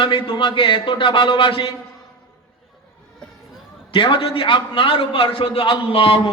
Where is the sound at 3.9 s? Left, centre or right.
Left.